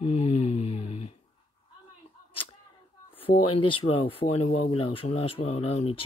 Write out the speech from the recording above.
4 in this row, 4 in the row below. So last row, only